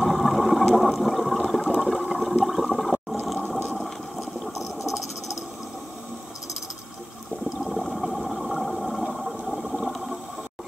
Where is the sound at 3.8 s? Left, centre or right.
Centre.